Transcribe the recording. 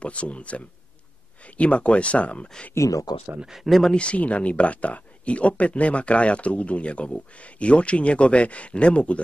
Pod suncem. Ima ko je sam, inokosan, nema ni sina ni brata, i opet nema kraja trudu njegovu, i oči njegove ne mogu da